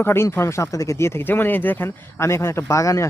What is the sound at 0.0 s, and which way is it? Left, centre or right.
Speech, left.